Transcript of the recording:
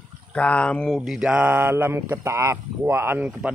Kamu di dalam ketakwaan kepada